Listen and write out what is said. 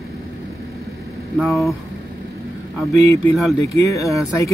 Now अभी फिलहाल देखिए साइकिल।